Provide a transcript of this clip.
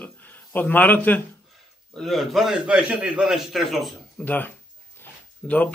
odmarate? 12:24 i 12:48. Da. Dobro.